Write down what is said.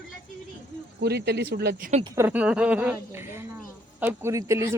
ಕುರಿ ತಲಿ ಸುಡ್ಲತ್ತಿ ಅಂತಾರ ನೋಡೋರು. ಆ ಕುರಿ ತಲಿ.